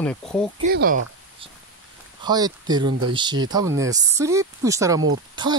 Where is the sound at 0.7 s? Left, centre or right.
Right.